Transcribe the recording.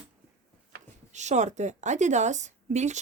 Шорти Adidas більш.